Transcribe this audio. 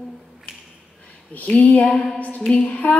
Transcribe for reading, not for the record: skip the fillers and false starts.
He asked me how.